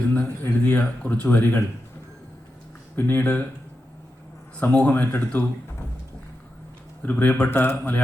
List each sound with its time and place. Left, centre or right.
0.1 s speech: centre
2.9 s speech: left
4.6 s speech: centre
7.0 s speech: centre